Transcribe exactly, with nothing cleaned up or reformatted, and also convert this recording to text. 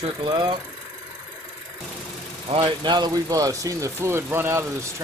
Trickle out. All right, now that we've uh, seen the fluid run out of this